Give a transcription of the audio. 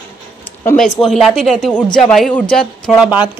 अब मैं इसको हिलाती रहती हूँ, उठ जा भाई उठ जा, थोड़ा बात।